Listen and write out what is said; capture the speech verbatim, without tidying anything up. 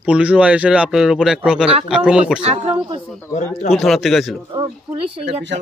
পুলিশও এসে আপনার উপর এক প্রকার আক্রমণ করছে। আক্রমণ করছে। কোন থানার থেকে ছিল? ও পুলিশ। ইয়া।